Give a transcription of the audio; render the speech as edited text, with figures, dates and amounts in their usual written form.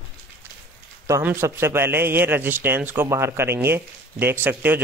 तो हम सबसे पहले ये रेजिस्टेंस को बाहर करेंगे। देख सकते हो।